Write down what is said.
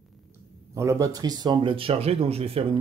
Alors, la batterie semble être chargée, donc je vais faire une